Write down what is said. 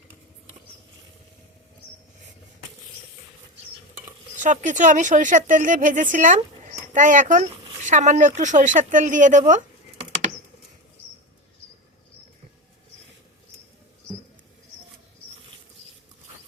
সব কিছু আমি সরিষার তেল দিয়ে ভেজেছিলাম, তাই এখন সামান্য একটু সরিষার তেল দিয়ে দেব।